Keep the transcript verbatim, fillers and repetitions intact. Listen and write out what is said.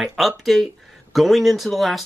Update going into the last